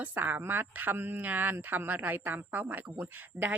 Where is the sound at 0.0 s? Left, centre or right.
Right.